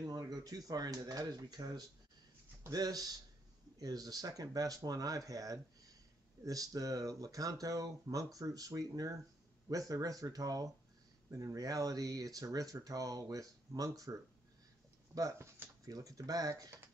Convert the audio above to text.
Didn't want to go too far into that is because this is the second best one I've had. This is the Lakanto monk fruit sweetener with erythritol, but in reality it's erythritol with monk fruit. But if you look at the back,